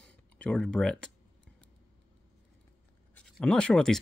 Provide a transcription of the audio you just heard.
George Brett. I'm not sure what these